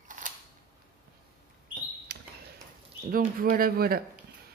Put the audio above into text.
Donc voilà, voilà.